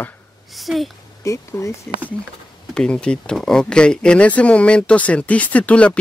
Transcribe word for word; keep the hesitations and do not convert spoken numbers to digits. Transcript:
Sí. Pintito, dice, sí. Pintito, ok. En ese momento, ¿sentiste tú la